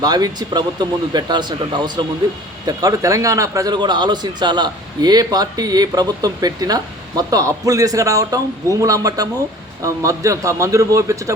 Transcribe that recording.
భావించి ప్రభుత్వం ముందు పెట్టాల్సినటువంటి అవసరం ఉంది. కాబట్టి తెలంగాణ ప్రజలు కూడా ఆలోచించాలా, ఏ పార్టీ ఏ ప్రభుత్వం పెట్టినా మొత్తం అప్పులు తీసుకురావటం, భూములు అమ్మటము, మద్యం మందులు పోపించటం.